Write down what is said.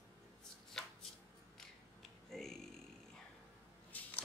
A.